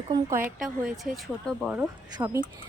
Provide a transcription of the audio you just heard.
এরকম কয়েকটা হয়েছে, ছোট বড় সবই।